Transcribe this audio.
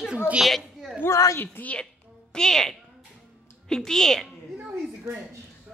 Dad, where are you, Dad? Dad! Hey, Dad! You know he's a Grinch.